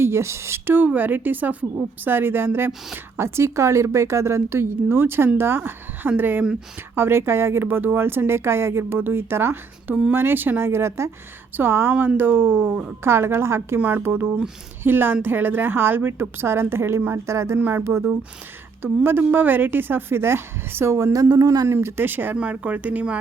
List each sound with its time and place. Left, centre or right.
0.0 s a woman's voice: right
0.9 s a woman's voice: right
13.7 s a woman's voice: right
17.6 s a woman's voice: right
21.7 s speech: right
22.4 s speech: right